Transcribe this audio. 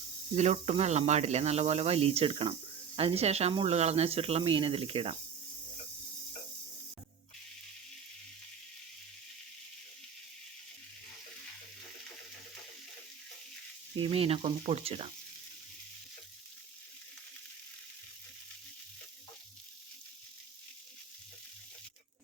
ഇതിലൊട്ടും വെള്ളം പാടില്ല, നല്ലപോലെ വലിയിച്ചെടുക്കണം. അതിനുശേഷം ആ മുള്ള് കളഞ്ഞ് വെച്ചിട്ടുള്ള മീൻ ഇതിലേക്ക് ഇടാം. ഈ മീനൊക്കെ ഒന്ന് പൊടിച്ചിടാം.